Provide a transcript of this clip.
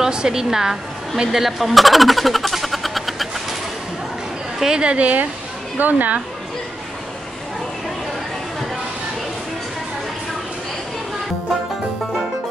Grocery na. May dala pang bag. Okay, Daddy. Go na.